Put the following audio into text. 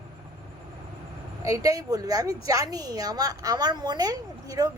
এইটাই বলবে, আমি জানি। আমার মনে দৃঢ়।